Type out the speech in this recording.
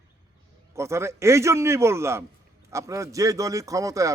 কথাটা এই জন্যই বললাম, আপনারা যে দলই ক্ষমতায়।